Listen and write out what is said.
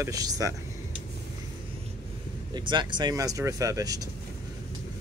Set. Exact same as the refurbished.